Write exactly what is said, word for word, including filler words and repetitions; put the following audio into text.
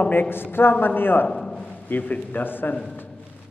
Extra manure. If it doesn't,